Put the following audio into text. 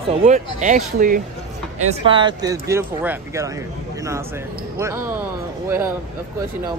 So what actually inspired this beautiful wrap you got on here? You know what I'm saying? What? Well, of course, you know,